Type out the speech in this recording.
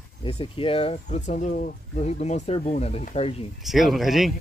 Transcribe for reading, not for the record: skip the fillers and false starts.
Esse aqui é a produção do Monster Bull, né? Do Ricardinho. Esse aqui é do Ricardinho?